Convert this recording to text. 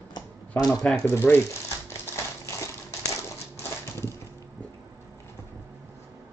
Final pack of the break.